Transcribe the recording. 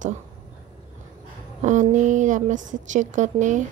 अनि राम्रोसित चेक गर्ने।